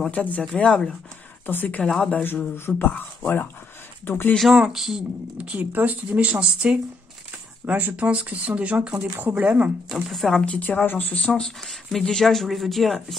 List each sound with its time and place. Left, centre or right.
0.1 s speech: left
1.4 s speech: left
1.8 s speech: centre
2.2 s speech: left
4.0 s speech: left
4.6 s speech: centre
5.4 s speech: right
10.0 s speech: centre
10.4 s speech: left
11.2 s speech: centre